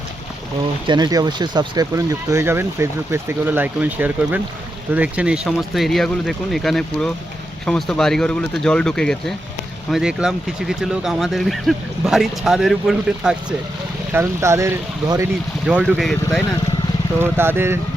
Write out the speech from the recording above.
তো চ্যানেলটি অবশ্যই সাবস্ক্রাইব করুন, যুক্ত হয়ে যাবেন। ফেসবুক পেজ থেকে হলে like, comment, share করবেন। তো দেখছেন এই সমস্ত এরিয়াগুলো দেখুন, এখানে পুরো সমস্ত বাড়িঘরগুলোতে জল ঢুকে গেছে। আমি দেখলাম কিছু কিছু লোক আমাদের বাড়ির ছাদের উপর উঠে থাকছে, কারণ তাদের ঘরে জল ঢুকে গেছে, তাই না? তো তাদের